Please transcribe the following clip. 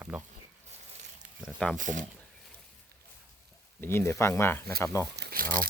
เนาะ ตามผมได้ยินได้ฟังมานะครับเนาะ เอา